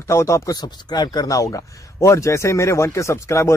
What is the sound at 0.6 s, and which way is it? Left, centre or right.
Speech, left.